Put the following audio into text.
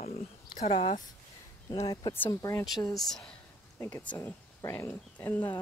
cut off, and then I put some branches, I think it's in frame, in the